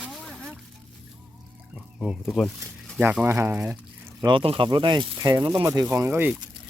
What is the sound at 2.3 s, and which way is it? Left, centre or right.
Speech, centre.